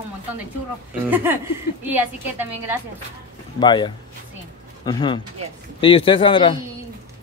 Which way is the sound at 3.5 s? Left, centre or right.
Centre.